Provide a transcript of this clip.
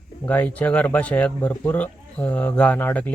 गाईच्या गर्भाशयात भरपूर घाण अडकली.